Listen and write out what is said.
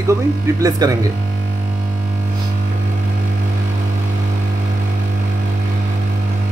को भी रिप्लेस करेंगे।